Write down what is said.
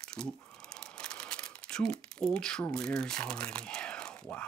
Two ultra rares already. Wow.